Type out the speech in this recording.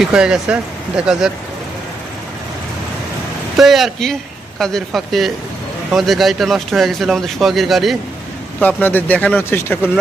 ঠিক হয়ে গেছে, দেখা যাক। তো এই আর কি, কাজের ফাঁকে আমাদের গাড়িটা নষ্ট হয়ে গেছিলো, আমাদের সোহাগের গাড়ি। তো আপনাদের দেখানোর চেষ্টা করলাম।